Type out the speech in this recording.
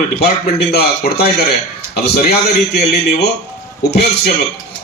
Department ಇಂದ ಕೊಡ್ತಾ ಇದ್ದಾರೆ. ಅದು ಸರಿಯಾದ ರೀತಿಯಲ್ಲಿ ನೀವು ಉಪಯೋಗಿಸ್ಕೋಬೇಕು.